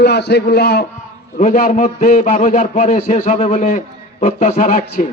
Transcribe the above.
সেগুলো রোজার মধ্যে বা রোজার পরে শেষ হবে বলে প্রত্যাশা রাখছি।